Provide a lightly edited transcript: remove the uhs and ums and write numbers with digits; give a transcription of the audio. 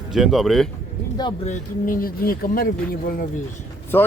Dzień dobry. Dzień dobry, ty mnie nie kamery, bo nie wolno wieść. Co?